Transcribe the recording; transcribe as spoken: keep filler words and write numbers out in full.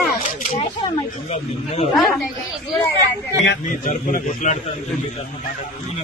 మీ తరఫున కొట్లాడతాను, మీ తరఫున మాట్లాడతాను.